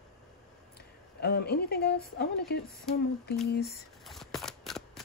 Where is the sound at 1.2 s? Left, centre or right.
Left.